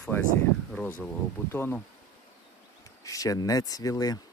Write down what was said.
В фазі розового бутону. Ще не цвіли.